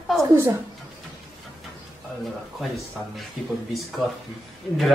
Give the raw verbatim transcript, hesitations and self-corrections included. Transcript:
Oh. Scusa. Allora, qua ci stanno tipo i biscotti.